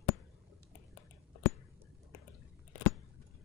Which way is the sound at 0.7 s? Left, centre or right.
Left.